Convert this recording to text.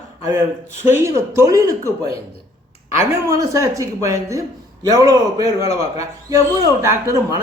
அவன் செய்கிற தொழிலுக்கு பயந்து, அவன் மனசாட்சிக்கு பயந்து எவ்வளோ பேர் வேலை பார்க்குறான், எவ்வளோ டாக்டர்.